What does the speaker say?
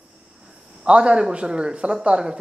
ஆச்சாரிய புருஷர்கள், ஸ்தலத்தார்கள்.